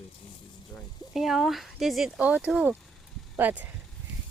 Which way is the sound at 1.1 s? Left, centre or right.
Centre.